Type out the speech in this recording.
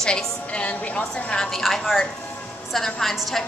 Chase, and we also have the I Heart Southern Pines tote.